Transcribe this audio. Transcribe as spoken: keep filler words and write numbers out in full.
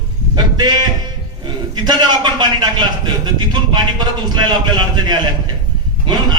तर ते अं, तिथं जर आपण पाणी टाकलं असतं तर तिथून पाणी परत उचलायला आपल्याला अडचणी आल्या असत्या. म्हणून.